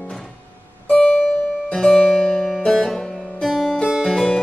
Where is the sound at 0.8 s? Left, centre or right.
Left.